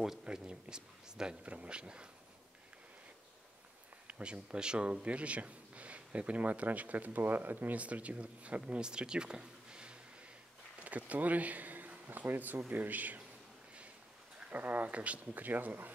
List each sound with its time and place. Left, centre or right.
0.0 s a man's voice: centre
4.1 s speech: centre; by 7.7 s right
7.7 s speech: right
10.8 s speech: right
14.5 s speech: right